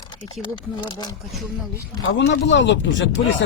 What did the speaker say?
Які лопнула банка, чого вона лопнула? А вона була лопнувша, подивися.